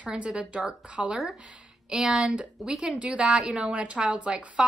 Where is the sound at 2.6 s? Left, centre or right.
Centre.